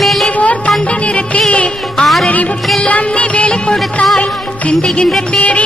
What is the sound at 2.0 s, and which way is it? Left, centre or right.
Music, centre.